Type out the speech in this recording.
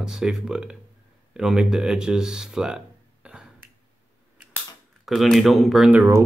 Not safe, but it'll make the edges flat. Because when you don't burn the rope,